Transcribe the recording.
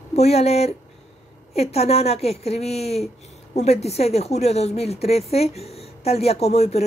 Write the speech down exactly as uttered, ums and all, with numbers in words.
Voy a leer esta nana que escribí un veintiséis de julio de dos mil trece, tal día como hoy, pero